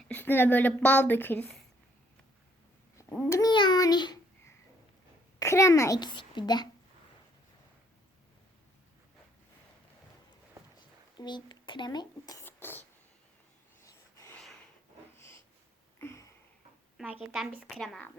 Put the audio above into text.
Üstüne böyle bal dökeriz. Değil mi yani? Krema eksik bir de. Evet, krema eksik. Marketten biz krema aldık.